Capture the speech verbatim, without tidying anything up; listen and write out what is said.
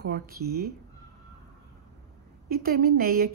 Aqui. E terminei aqui.